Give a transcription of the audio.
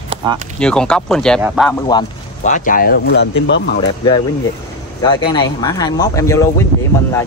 Đó. Như con cóc anh chị. Dạ, 30 hoành. Quá trời nó cũng lên tím bướm màu đẹp ghê quý anh chị. Rồi cây này mã 21 em giao lưu quý anh chị mình là.